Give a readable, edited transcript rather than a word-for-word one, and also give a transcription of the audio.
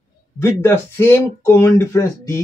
with the same common difference d.